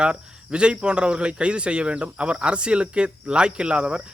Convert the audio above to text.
விஜய் போன்றவர்களை கைது செய்ய வேண்டும். அவர் அரசியலுக்கே லாய்க்கில்லாதவர்.